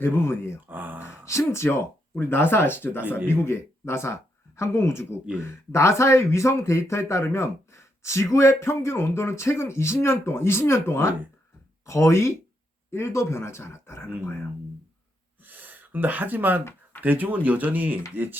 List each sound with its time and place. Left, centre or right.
0.0 s speech: left
0.7 s a sound: right
1.0 s speech: left
15.4 s gasp: right
17.0 s speech: right